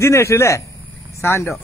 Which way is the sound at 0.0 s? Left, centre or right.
Left.